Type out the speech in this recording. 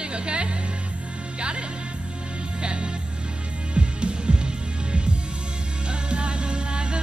Okay? Got it? Okay. Alive, alive,